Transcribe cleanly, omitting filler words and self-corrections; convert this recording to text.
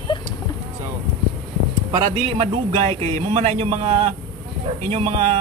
So, para dili madugay kay mo man na inyong mga.